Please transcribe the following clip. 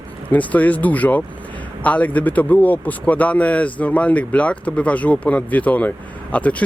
Więc to jest dużo, ale gdyby to było poskładane z normalnych blach, to by ważyło ponad 2 tony. A te